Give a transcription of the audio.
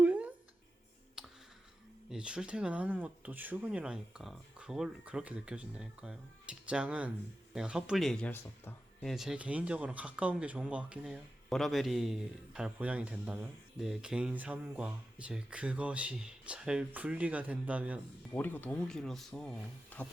이 출퇴근하는 것도 출근이라니까 그걸 그렇게 느껴진다니까요. 직장은 내가 섣불리 얘기할 수 없다. 예, 제 개인적으로 가까운 게 좋은 것 같긴 해요. 워라밸이 잘 보장이 된다면, 내 개인 삶과 이제 그것이 잘 분리가 된다면. 머리가 너무 길었어. 다.